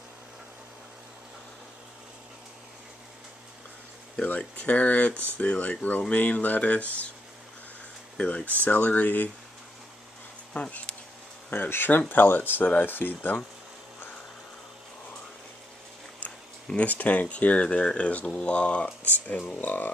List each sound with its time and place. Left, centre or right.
4.4 s speech: left
5.1 s speech: right
5.4 s speech: left
8.2 s speech: left
8.6 s speech: left
10.5 s bee: left
11.5 s speech: left
16.8 s speech: left